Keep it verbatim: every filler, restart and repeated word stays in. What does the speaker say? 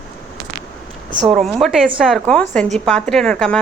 So ரொம்ப டேஸ்ட்டாக இருக்கும். செஞ்சு பார்த்துட்டு என்னோட கமெண்ட்.